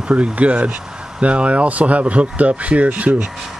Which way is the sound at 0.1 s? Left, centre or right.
Right.